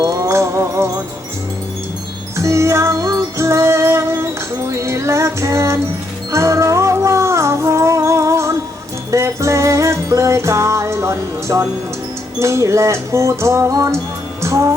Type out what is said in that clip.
ร เสียงเพลงขลุ่ยและแคนไพเราะว่าวอนเด็กเล็กเปลือยกายล่อนจอน นี่แหละภูธร